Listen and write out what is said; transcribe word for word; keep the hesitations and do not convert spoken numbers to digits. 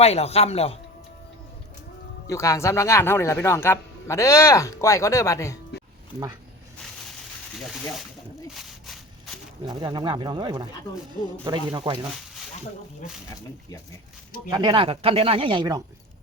ไปแล้วค่ำแล้ว อยู่ข้างสำนักงานเฮานี่แหละพี่น้องครับ มาเด้อก้อยก็เด้อบัดนี่ มา นี่ล่ะพี่น้องงามๆพี่น้องเอ้ยพุ่นน่ะ ตัวได้ดีเนาะก้อยนี่เนาะ มันเปียกไง คันเทน่ากับคันเทน่าใหญ่ๆพี่น้อง